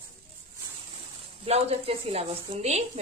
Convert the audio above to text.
Blouse వచ్చేసి ఇలా వస్తుంది.